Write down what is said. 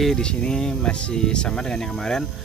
Di sini masih sama dengan yang kemarin.